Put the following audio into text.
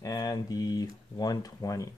and the 120.